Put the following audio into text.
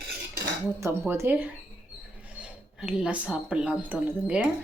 ஊற்றும் போதே நல்லா சாப்பிட்லான்னு தோணுதுங்க.